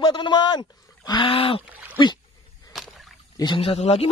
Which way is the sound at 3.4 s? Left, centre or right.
Left.